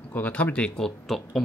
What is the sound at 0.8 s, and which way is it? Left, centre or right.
Speech, centre.